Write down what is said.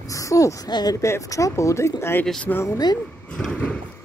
Ooh, they had a bit of trouble, didn't they, this morning?